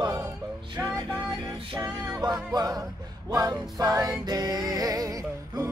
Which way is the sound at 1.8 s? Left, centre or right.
Right.